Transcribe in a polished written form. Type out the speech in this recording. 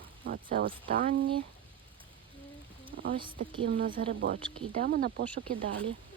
Оце останні. Ось такі у нас грибочки. Йдемо на пошуки далі.